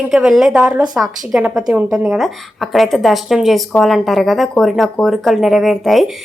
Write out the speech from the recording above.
ఇంకా వెళ్ళే దారిలో సాక్షి గణపతి ఉంటుంది కదా, అక్కడైతే దర్శనం చేసుకోవాలంటారు కదా, కోరిన కోరికలు నెరవేరుతాయి.